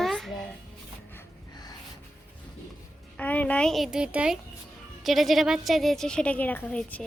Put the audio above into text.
আর নাই, এই দুইটাই যেটা যেটা বাচ্চা দিয়েছে সেটাকে রাখা হয়েছে।